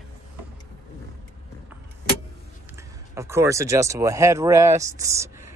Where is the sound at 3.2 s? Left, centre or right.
Centre.